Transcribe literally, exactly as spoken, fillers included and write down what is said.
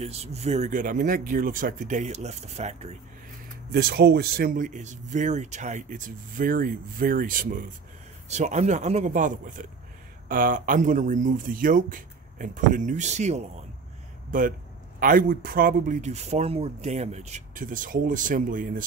Is very good. I mean, that gear looks like the day it left the factory. This whole assembly is very tight. It's very, very smooth. So I'm not, I'm not gonna bother with it. Uh, I'm gonna remove the yoke and put a new seal on, but I would probably do far more damage to this whole assembly and this